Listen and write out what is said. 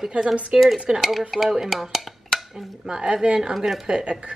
Because I'm scared it's going to overflow in my oven, I'm going to put a